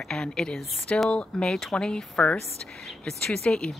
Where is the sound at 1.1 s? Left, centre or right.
Centre.